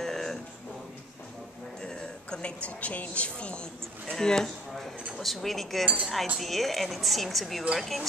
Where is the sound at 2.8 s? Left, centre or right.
Left; by 8.1 s centre.